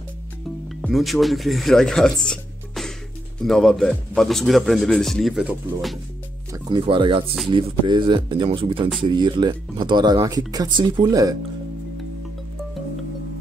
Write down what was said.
Non ci voglio credere, ragazzi. No, vabbè, vado subito a prendere le sleeve e top loader. Eccomi qua, ragazzi, sleeve prese. Andiamo subito a inserirle. Madonna, raga, ma che cazzo di pull è?